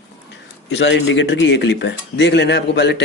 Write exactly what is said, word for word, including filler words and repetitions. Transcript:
इस वाले इंडिकेटर की ये क्लिप है, देख लेना है आपको पहले।